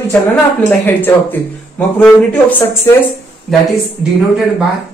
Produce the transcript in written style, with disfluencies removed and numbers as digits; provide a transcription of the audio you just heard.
विचारलं ना आपल्याला हेडच्या बाबतीत. मग probability of success, that is denoted by.